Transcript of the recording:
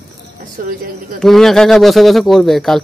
আর সরু চাকলি করতে তুমি একা একা বসে বসে করবে কাল।